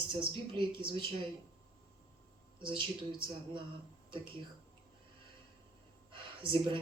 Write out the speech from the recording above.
Місця з Біблії, які звичай зачитуються на таких зібраннях.